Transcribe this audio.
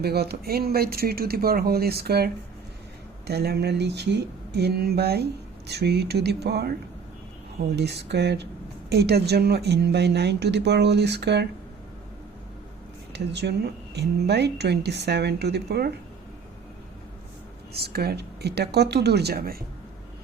কত? N by three to the power whole square. তাহলে আমরা লিখি n by three to the power whole square। এইটার জন্য n by nine to the power whole square, এটার জন্য n by 27 to the power square। এটা কত দূর যাবে?